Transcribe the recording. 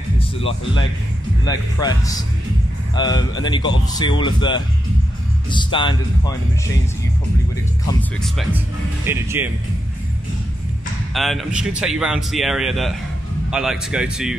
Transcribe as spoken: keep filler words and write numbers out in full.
This is like a leg, leg press. Um, and then you've got obviously all of the standard kind of machines that you probably would come to expect in a gym. And I'm just gonna take you around to the area that I like to go to.